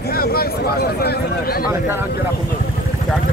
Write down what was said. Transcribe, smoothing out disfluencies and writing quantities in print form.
أنا كان عندي رقم.